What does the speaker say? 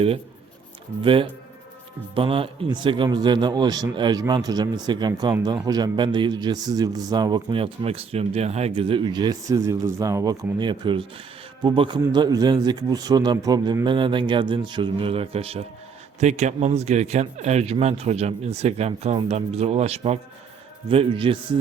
Ve bana Instagram üzerinden ulaşın. Ercüment Hocam Instagram kanalından, hocam ben de ücretsiz yıldızname bakımı yaptırmak istiyorum diyen herkese ücretsiz yıldızname bakımını yapıyoruz. Bu bakımda üzerinizdeki bu sorunların, problemin nereden geldiğini çözümlüyoruz arkadaşlar. Tek yapmanız gereken Ercüment Hocam Instagram kanalından bize ulaşmak ve ücretsiz.